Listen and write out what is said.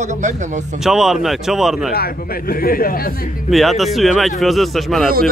Meg nem osztom. Csavard meg, csavard meg! Mi? Hát a szülje megy fel az összes menet, mi?